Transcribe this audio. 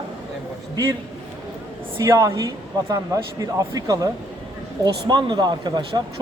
Bir siyahi vatandaş, bir Afrikalı Osmanlı'da arkadaşlar.